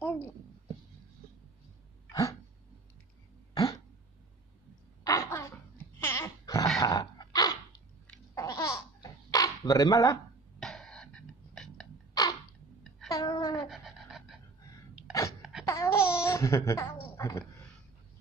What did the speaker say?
Vraiment là?